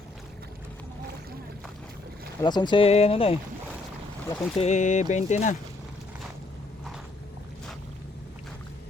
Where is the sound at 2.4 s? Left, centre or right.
Centre.